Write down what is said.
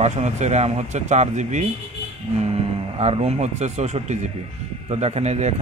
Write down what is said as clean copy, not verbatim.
Version হচ্ছে RAM হচ্ছে 4 GB আর Rome হচ্ছে 64 জিবি। তো দেখেন এই যে।